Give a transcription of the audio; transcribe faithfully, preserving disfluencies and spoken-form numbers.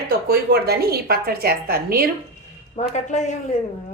కొయ్యకూడదని ఈ పచ్చడి చేస్తారు మీరు. మాకు అట్లా ఏం లేదు మేడం.